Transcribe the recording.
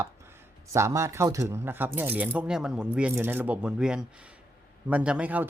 สามารถเข้าถึงนะครับเนี่ยเหรียญพวกเนี้ยมันหมุนเวียนอยู่ในระบบหมุนเวียน มันจะไม่เข้า